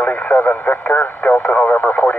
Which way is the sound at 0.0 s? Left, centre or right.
Left.